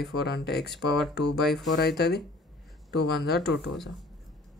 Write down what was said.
4 అంటే x power 2 by 4 అవుతుంది. 2 1 జా 2 2 జా.